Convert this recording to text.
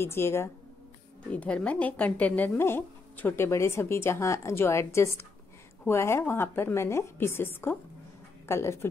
लीजिएगा। इधर मैंने कंटेनर में छोटे बड़े सभी जहाँ जो एडजस्ट हुआ है वहाँ पर मैंने पीसेस को कलरफुल।